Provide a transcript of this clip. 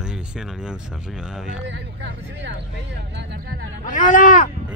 División Alianza Rivadavia. ¡Largala!